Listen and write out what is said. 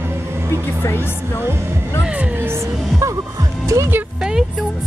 Piggy face, no, not easy. Piggy face?